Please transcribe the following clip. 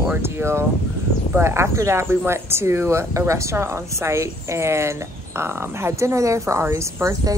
Ordeal. But after that, we went to a restaurant on site and had dinner there for Ari's birthday.